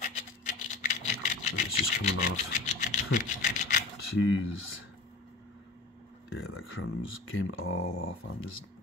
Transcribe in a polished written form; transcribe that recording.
It's just coming off. Jeez. Yeah, that chrome just came all off on this.